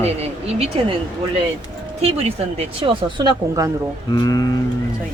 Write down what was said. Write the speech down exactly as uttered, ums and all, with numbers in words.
네네. 이 밑에는 원래 테이블 있었는데 치워서 수납 공간으로 음. 저희.